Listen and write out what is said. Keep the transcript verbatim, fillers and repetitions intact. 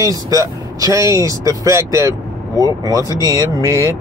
The, change the fact that, well, once again, men